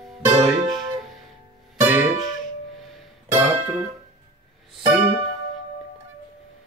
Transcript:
2, 3, 4, 5.